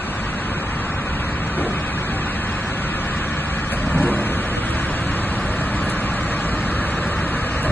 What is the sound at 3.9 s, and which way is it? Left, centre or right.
Vehicle, left.